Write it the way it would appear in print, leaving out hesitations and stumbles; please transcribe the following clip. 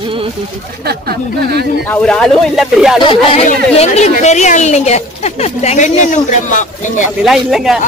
நான் ஒரு ஆளும் இல்ல, பெரிய ஆளும் இல்ல. எங்களுக்கு பெரிய ஆள் நீங்க. பெண்ணுன்னும் பிரம்மா நீங்க. அப்படிலாம் இல்லைங்க.